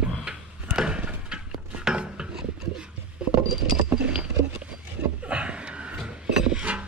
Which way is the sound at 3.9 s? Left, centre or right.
Right.